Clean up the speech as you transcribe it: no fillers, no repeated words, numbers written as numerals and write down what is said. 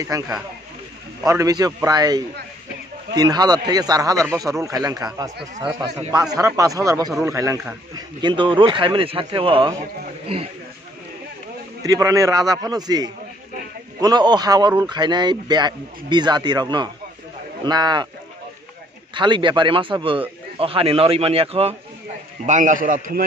Thangkha. Oroni bisingo prai 3000 theke 4000 bosor rule khailangkha. 5500 bosor rule khailangkha. Kintu rule khaimani sathe o Tripura ni raja phano si kuno o ha o rule khainai bijati rokno na thalik bepari masa bo o hani norwi manya kho, Bangasora thumai.